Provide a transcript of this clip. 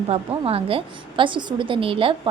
பார்ப்போம் வாங்க. ஃபஸ்ட்டு சுடு தண்ணியில்.